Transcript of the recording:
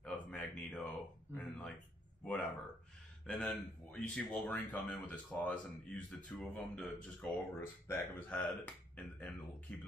Magneto and like whatever. And then you see Wolverine come in with his claws and use the two of them to just go over his back of his head and keep